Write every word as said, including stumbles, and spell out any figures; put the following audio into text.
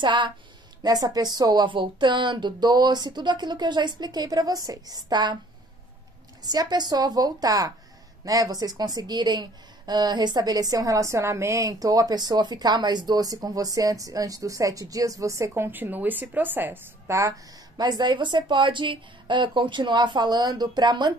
Nessa pessoa voltando, doce, tudo aquilo que eu já expliquei pra vocês, tá? Se a pessoa voltar, né, vocês conseguirem uh, restabelecer um relacionamento, ou a pessoa ficar mais doce com você antes, antes dos sete dias, você continua esse processo, tá? Mas daí você pode uh, continuar falando pra manter.